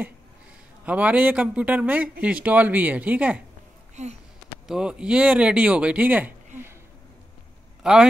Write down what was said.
हमारे ये कंप्यूटर में इंस्टॉल भी है, ठीक है। तो ये रेडी हो गई, ठीक है। अब।